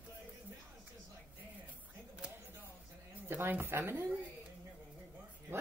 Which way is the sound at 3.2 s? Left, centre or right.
Right.